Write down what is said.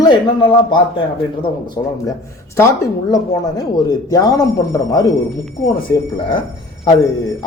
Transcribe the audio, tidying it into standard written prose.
என்னென்னலாம் பார்த்தேன் அப்படின்றத உங்களுக்கு சொல்லணும் இல்லையா? ஸ்டார்டிங் உள்ளே போனோன்னே ஒரு தியானம் பண்ணுற மாதிரி ஒரு முக்கோண ஷேப்பில் அது.